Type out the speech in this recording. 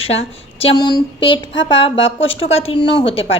যেমন পেট ফাঁপা বা কোষ্ঠকাঠিন্য হতে পারে।